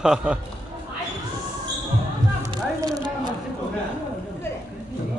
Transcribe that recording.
나이 먹은 사람들.